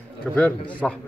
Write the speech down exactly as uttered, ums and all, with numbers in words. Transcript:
Cavernous، صح.